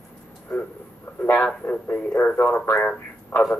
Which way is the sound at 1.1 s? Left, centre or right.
Left.